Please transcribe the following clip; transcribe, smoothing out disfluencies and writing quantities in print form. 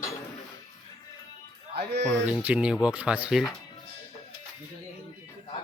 15 inch new box first field.